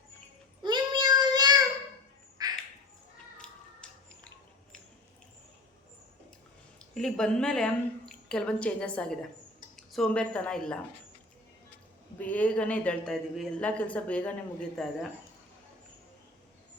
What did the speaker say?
ಇಲ್ಲಿಗೆ ಬಂದಮೇಲೆ ಕೆಲವೊಂದು ಚೇಂಜಸ್ ಆಗಿದೆ. ಸೋಂಬೇರಿತನ ಇಲ್ಲ, ಬೇಗನೆ ಎದ್ದೇಳ್ತಾ ಇದ್ದೀವಿ, ಎಲ್ಲ ಕೆಲಸ ಬೇಗನೆ ಮುಗೀತಾ ಇದೆ.